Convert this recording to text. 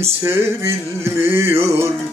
Kimse bilmiyor.